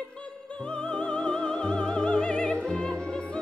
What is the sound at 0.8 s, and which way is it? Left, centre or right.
Music, left.